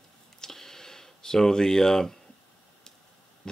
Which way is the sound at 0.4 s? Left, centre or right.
Centre.